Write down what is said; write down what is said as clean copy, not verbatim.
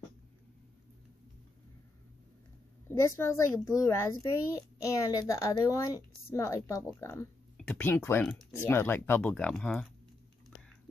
This smells like blue raspberry, and the other one smelled like bubble gum. The pink one smelled like bubble gum, huh?